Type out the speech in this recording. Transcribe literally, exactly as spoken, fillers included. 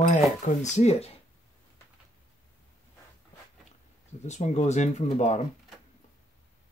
Why I couldn't see it. So this one goes in from the bottom.